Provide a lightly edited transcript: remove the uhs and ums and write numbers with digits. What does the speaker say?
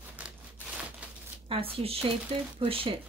As you shape it, push it.